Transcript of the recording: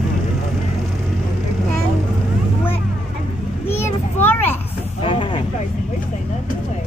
And we in the forest.